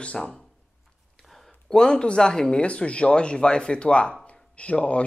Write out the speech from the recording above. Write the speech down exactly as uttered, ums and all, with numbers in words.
Quantos arremessos Jorge vai efetuar? Jorge.